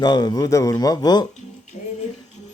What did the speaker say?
Bu da hurma. Bu Peynir.